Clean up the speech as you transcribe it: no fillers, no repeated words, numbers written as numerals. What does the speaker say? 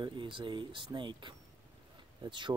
Is a snake that's short.